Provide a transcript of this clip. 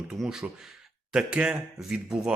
Тому що таке відбувається.